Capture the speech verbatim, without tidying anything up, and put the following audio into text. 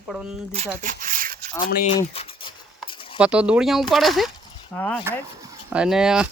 ઉપાડવાનું નથી થતું. આમણી પતો દોડિયા ઉપાડે છે. હા સાહેબ. અને.